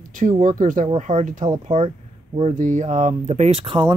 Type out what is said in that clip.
Two workers that were hard to tell apart were the base colony.